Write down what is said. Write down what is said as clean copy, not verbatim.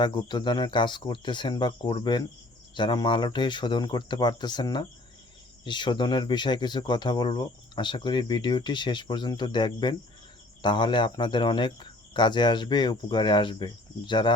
গুপ্তদানের কাজ করতেছেন বা করবেন, যারা মাল উঠে শোধন করতে পারতেছেন না, এই শোধনের বিষয়ে কিছু কথা বলবো। আশা করি ভিডিওটি শেষ পর্যন্ত দেখবেন, তাহলে আপনাদের অনেক কাজে আসবে, উপকারে আসবে। যারা।